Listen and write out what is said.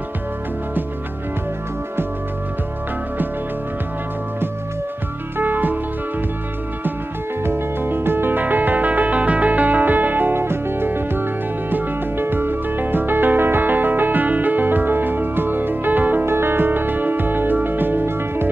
(no speech)